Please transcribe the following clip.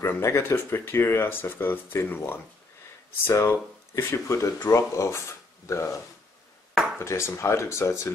Gram-negative bacteria have got a thin one. So if you put a drop of the potassium hydroxide.